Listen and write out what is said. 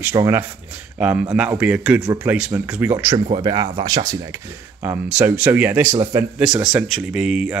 Strong enough, and that will be a good replacement because we got to trim quite a bit out of that chassis leg. So yeah, this will essentially be.